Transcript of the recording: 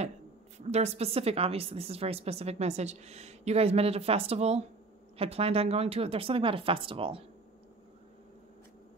They're specific, obviously, this is a very specific message. You guys met at a festival, had planned on going to it. There's something about a festival.